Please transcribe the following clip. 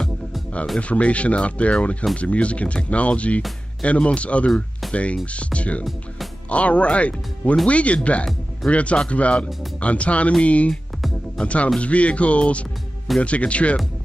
information out there when it comes to music and technology, and amongst other things too. All right, when we get back, we're going to talk about autonomy, autonomous vehicles. We're going to take a trip.